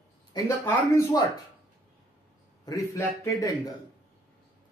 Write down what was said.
Angle R means what? Reflected angle.